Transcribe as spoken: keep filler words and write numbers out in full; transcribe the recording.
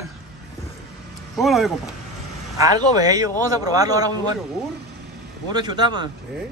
¿Cómo la ve, compa? Algo bello, vamos a probarlo ahora muy bueno. Yogur. Puro chutama. Sí.